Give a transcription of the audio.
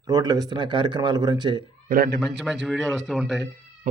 రోడ్ల విస్తరణ కార్యక్రమాల గురించి ఇలాంటి మంచి మంచి వీడియోలు వస్తూ ఉంటాయి.